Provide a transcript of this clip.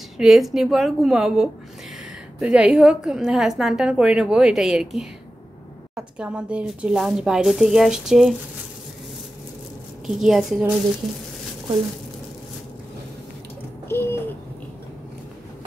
Rest নিবো আর ঘুমাবো। তো যাই হোক, হ্যাঁ স্নান টান করে নেবো, এটাই আর কি। আজকে আমাদের হচ্ছে লাঞ্চ বাইরে থেকে আসছে। কি কি আছে চলো দেখি, খোলো।